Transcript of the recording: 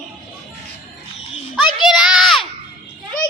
ওই কি রে?